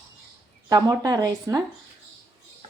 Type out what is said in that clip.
Tomato ರೈಸ್ನ.